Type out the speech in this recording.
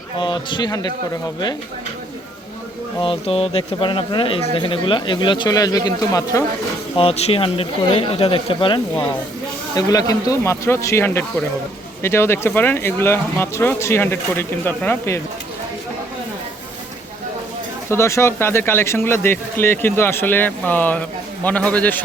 300 করে হবে। তো দেখতে পারেন আপনারা, এই যে দেখেন এগুলো চলে আসবে কিন্তু মাত্র 300 করে। এটা দেখতে পারেন, ওয়াও, এগুলা কিন্তু মাত্র 300 করে হবে। এটাও দেখতে পারেন, এগুলা মাত্র 300 করে কিন্তু আপনারা পেয়ে যাবেন। তো দর্শক, তাদের কালেকশনগুলো দেখলে কিন্তু আসলে মনে হবে যে।